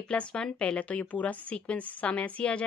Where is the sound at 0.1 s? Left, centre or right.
Centre.